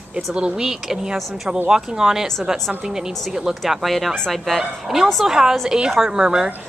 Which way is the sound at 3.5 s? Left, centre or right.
Centre.